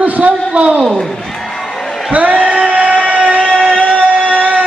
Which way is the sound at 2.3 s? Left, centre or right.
Right.